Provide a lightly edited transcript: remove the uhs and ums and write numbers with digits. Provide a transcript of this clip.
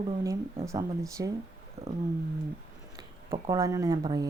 സംബന്ധിച്ച് പൊക്കോളാനാണ് ഞാൻ പറയുക.